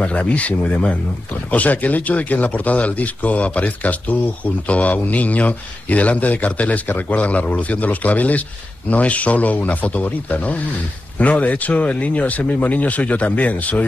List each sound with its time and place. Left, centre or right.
0.0 s speech: left